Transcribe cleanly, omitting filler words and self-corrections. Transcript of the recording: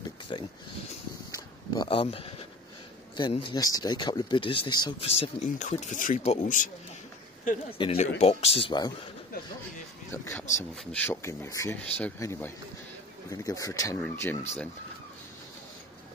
Big thing. But then yesterday, a couple of bidders, they sold for 17 quid for three bottles in a little box as well. Got someone from the shop gave me a few. So anyway, we're going to go for a tenner in Jim's then.